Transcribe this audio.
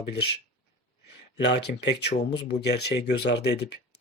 Lakin pek çoğumuz bu gerçeği göz ardı edip.